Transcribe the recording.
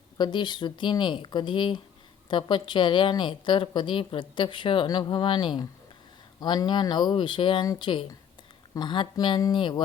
कधी श्रुतीने, कधी तपश्चर्येने तर कधी प्रत्यक्ष अनुभवाने अन्य 9 विषयांचे माहात्म्याने.